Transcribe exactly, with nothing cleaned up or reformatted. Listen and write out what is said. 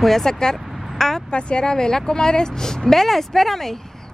Voy a sacar a pasear a Bella, comadres. Bella, espérame.